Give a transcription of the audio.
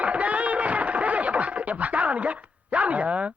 எப்பா, எப்பா. யாரா நீங்க? யார் நீங்க?